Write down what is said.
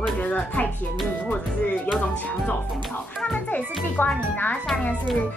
会觉得太甜腻，或者是有种抢走风头。上面这里是地瓜泥，然后下面是。